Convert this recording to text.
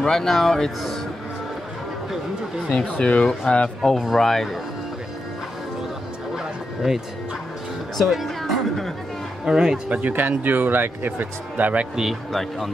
Right now it seems to have overrided. Right. So, all right. But you can do like if it's directly like on